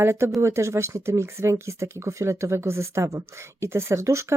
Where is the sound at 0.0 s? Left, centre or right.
Right.